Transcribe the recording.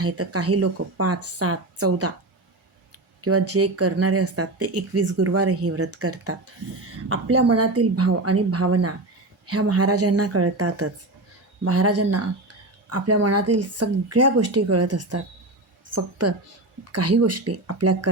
तर काही लोक 5, 7, 14 किंवा जे करणारे असतात ते 21 गुरुवारही व्रत करतात. आपल्या मनातील भाव आणि भावना ह्या महाराजांना कळतातच. महाराजांना आपल्या मनातील सगळ्या गोष्टी कळत असतात. फक्त काही गोष्टी आपल्या.